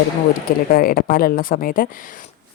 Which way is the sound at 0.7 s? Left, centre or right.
Left.